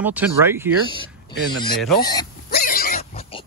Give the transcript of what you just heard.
Hamilton right here in the middle.